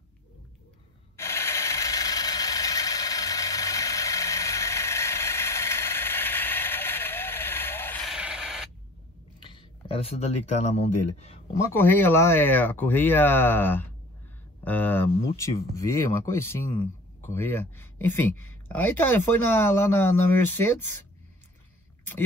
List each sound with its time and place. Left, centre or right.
1.1 s vehicle: centre
9.4 s speech: centre
11.6 s speech: centre